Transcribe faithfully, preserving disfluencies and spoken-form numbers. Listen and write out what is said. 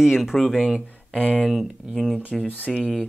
Improving, and you need to see.